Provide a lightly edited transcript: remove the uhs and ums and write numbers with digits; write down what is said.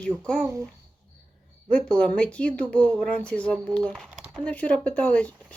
П'ю каву. Випила метіду, бо вранці забула. Мене вчора питали,